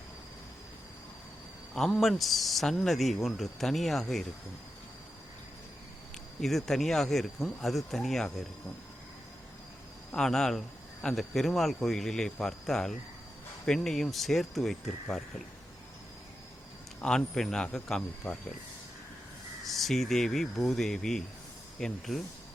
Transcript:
அம்மன் சன்னதி ஒன்று தனியாக இருக்கும். இது தனியாக இருக்கும், அது தனியாக இருக்கும். ஆனால் அந்த பெருமாள் கோயிலிலே பார்த்தால் பெண்ணையும் சேர்த்து வைத்திருப்பார்கள். ஆண் பெண்ணாக காமிப்பார்கள். ஸ்ரீதேவி பூதேவி என்று.